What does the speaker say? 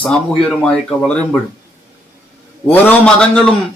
സാമൂഹികപരമായൊക്കെ വളരുമ്പോഴും ഓരോ മതങ്ങളും